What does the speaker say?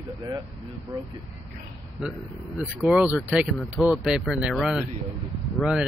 That just broke it. The squirrels are taking the toilet paper and they run it.